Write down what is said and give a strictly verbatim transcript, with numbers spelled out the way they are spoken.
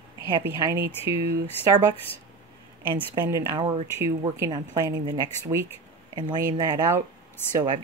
Happy Heine to Starbucks and spend an hour or two working on planning the next week and laying that out so I've